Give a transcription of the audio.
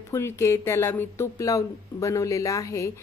फुलके, त्याला मी तूप लावून बनवलेलं आहे.